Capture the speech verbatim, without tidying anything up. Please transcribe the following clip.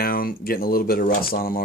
Down, getting a little bit of rust on them.